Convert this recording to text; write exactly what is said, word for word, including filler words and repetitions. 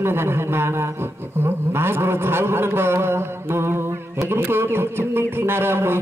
Mahaguru Phalgunanda no hegrike thukchumning thinara.